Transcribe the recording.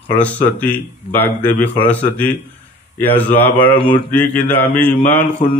সৰস্বতী, বাগদেৱী সৰস্বতী। এয়া যোৱাবাৰৰ মূৰ্তি, কিন্তু আমি ইমান সুন্দৰ।